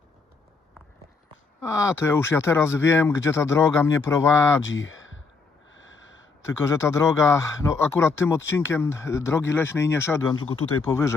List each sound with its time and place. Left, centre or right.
1.6 s speech: centre
4.6 s a sound: left
6.7 s speech: centre